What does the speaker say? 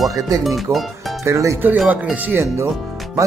Técnico, pero la historia va creciendo.